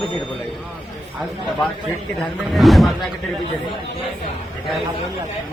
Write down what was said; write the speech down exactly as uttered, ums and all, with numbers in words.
सेठ बोला। आज बात सेठ के ध्यान में नहीं, बाद में आके तेरे पीछे।